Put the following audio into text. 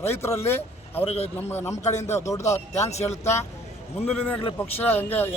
ರೈತರಲ್ಲಿ ಅವರಿಗೆ ನಮ್ಮ ಕಡೆಯಿಂದ ದೊಡ್ಡ thanks ಹೇಳುತ್ತಾ, ಮುಂದಿನ ದಿನಗಳಲ್ಲಿ ಪಕ್ಷ ಹೆಂಗೆ.